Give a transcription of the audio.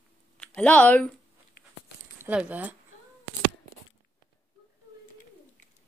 Hello? Hello there.